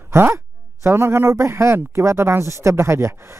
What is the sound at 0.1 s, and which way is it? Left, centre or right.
Speech, right.